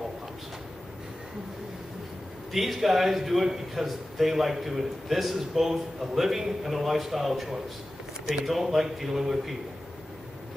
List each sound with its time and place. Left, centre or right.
2.5 s a man's voice: centre